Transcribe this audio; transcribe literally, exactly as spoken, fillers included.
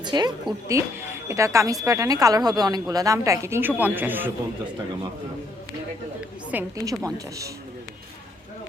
আছে কুর্তি, এটা কামিজ প্যাটার্নে, কালার হবে অনেকগুলো, দামটা কি তিনশো পঞ্চাশ? তিনশো পঞ্চাশ টাকা মাত্র। সেম তিনশো পঞ্চাশ।